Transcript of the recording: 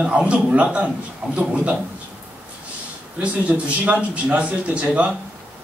아무도 몰랐다는 거죠. 아무도 모른다는 거죠. 그래서 이제 2시간쯤 지났을 때 제가